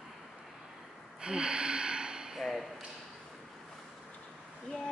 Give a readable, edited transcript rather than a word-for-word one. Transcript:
Good.